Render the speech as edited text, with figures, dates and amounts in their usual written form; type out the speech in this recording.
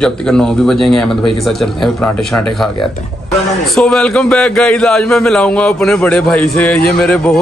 जब तक 9 भी बजेंगे, अहमद भाई के साथ चलते हैं, पराठे शराठे खा के आते हैं। So welcome back guys, आज मैं मिलाऊंगा अपने बड़े भाई से। ये मेरे बहुत।